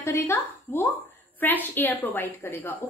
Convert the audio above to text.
करेगा, वो fresh air provide करेगा।